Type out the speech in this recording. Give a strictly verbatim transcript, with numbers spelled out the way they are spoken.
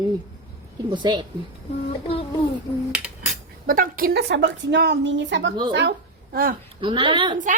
กินบ่แซ่บ บ่ต้องกินนะสะบักสิยอมนี่งี้ซะบักเศร้าเออ เอามา กินซะ